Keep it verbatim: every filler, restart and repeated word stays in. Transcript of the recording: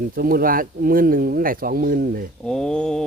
สมมุติว่าหมื่นหนึ่งมันได้สองหมื่นนี่ โอ้